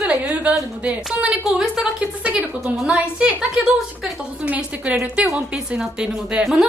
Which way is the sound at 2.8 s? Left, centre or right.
Centre.